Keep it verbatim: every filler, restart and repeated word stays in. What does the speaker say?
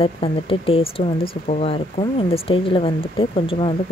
வந்துட்டு டேஸ்ட்டும் வந்து சூப்பராக இருக்கும். இந்த ஸ்டேஜில் வந்துட்டு கொஞ்சமாக வந்து.